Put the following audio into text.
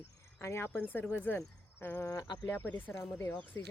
आणि आपण सर्वजण आपल्या परिसरामध्ये ऑक्सिजन.